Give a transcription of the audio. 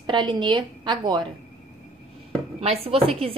Pralinê agora. Mas se você quiser